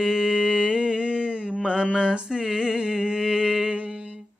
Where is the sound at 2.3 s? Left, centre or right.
Right.